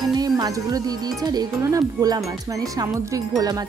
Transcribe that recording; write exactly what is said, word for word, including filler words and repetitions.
এখানে মাছগুলো দিয়ে দিয়েছে। আর এগুলো না ভোলা মাছ, মানে সামুদ্রিক ভোলা মাছ।